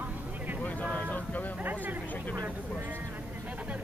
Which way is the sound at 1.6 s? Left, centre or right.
Right.